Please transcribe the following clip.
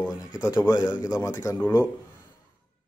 Kita coba ya, kita matikan dulu.